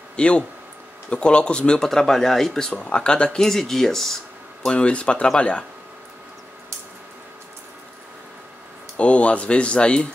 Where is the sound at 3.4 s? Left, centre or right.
Centre.